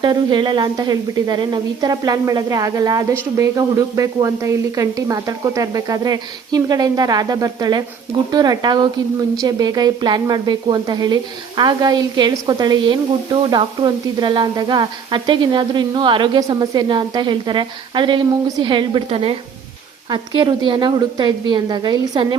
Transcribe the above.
Doctor ಹೇಳಲ್ಲ ಅಂತ ಹೇಳ್ಬಿಟ್ಟಿದ್ದಾರೆ. ನಾವು ಈ ಥರ ಪ್ಲ್ಯಾನ್ ಮಾಡಿದ್ರೆ ಆಗಲ್ಲ, ಆದಷ್ಟು ಬೇಗ ಹುಡುಕ್ಬೇಕು ಅಂತ ಇಲ್ಲಿ ಕಂಟಿ ಮಾತಾಡ್ಕೋತಾ ಇರಬೇಕಾದ್ರೆ ಹಿಂದ್ಗಡೆಯಿಂದ ರಾಧಾ ಬರ್ತಾಳೆ. ಗುಟ್ಟು ರಟ್ಟಾಗೋಕ್ಕಿಂತ ಮುಂಚೆ ಬೇಗ ಈ ಪ್ಲ್ಯಾನ್ ಮಾಡಬೇಕು ಅಂತ ಹೇಳಿ. ಆಗ ಇಲ್ಲಿ ಕೇಳಿಸ್ಕೊತಾಳೆ, ಏನು ಗುಟ್ಟು ಡಾಕ್ಟ್ರು ಅಂತಿದ್ರಲ್ಲ ಅಂದಾಗ ಅತ್ತೆಗೇನಾದರೂ ಇನ್ನೂ ಆರೋಗ್ಯ ಸಮಸ್ಯೆನಾ ಅಂತ ಹೇಳ್ತಾರೆ. ಆದರೆ ಇಲ್ಲಿ ಮುಂಗುಸಿ ಹೇಳ್ಬಿಡ್ತಾನೆ, ಅದಕ್ಕೆ ಹೃದಯನ ಹುಡುಕ್ತಾ ಇದ್ವಿ ಅಂದಾಗ ಇಲ್ಲಿ ಸನ್ನೆ.